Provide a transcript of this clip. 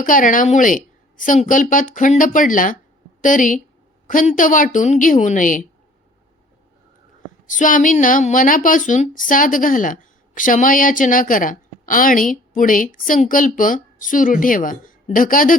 कारणामुळे संकल्पात खंड पडला तरी खंत वाटून घेऊ नये. स्वामींना मनापासून साद घाला, क्षमायाचना करा आणि पुढे संकल्प सुरू ठेवा. धकाधकी.